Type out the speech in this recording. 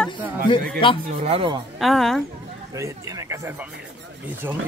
Lo raro va. Ajá. Pero dije, tiene que ser familia. Y